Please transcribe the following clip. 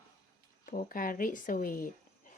โพคาริสเวท